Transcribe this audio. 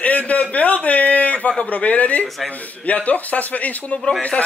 In the building! Fuck bro, ben je ready? We zijn er. Ja toch? Staat ze voor 1 seconde, bro? Nee,